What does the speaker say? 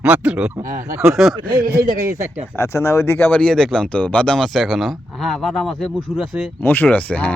মাত্র? হ্যাঁ, চারটে আছে। এই জায়গায় এই চারটে আছে। আচ্ছা, না ওইদিকে আবার ইয়ে দেখলাম তো, বাদাম আছে এখনো। হ্যাঁ, বাদাম আছে, মুসুর আছে। মসুর আছে, হ্যাঁ।